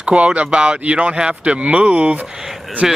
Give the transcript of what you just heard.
Quote about you don't have to move to.